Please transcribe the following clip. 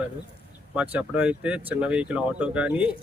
మాకు చెప్పడం అయితే చిన్న వెహికల్ ఆటో కానీ